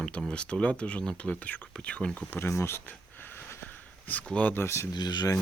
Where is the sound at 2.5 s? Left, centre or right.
Left.